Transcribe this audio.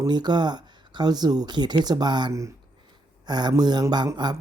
รงนี้ก็เข้าสู่เขตเทศบาล เมืองบาง